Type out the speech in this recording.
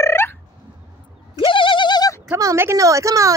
Yeah. Come on, make a noise. Come on.